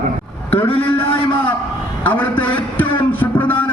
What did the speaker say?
തൊഴിലില്ലായ്മ അവിടുത്തെ ഏറ്റവും സുപ്രധാന.